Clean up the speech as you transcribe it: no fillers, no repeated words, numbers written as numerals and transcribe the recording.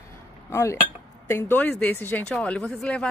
Olha, tem dois desses, gente. Olha, vocês levaram.